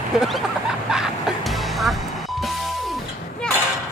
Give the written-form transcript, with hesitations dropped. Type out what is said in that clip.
เนี่ย